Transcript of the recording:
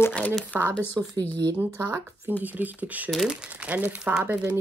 Eine Farbe so für jeden Tag, finde ich richtig schön. Eine Farbe, wenn